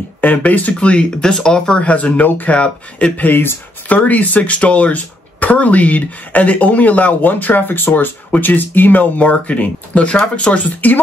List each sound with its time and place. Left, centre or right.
0.2 s speech: left
0.7 s speech: centre
1.8 s speech: left
3.3 s speech: left